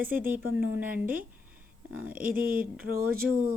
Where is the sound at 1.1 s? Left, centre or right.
Right.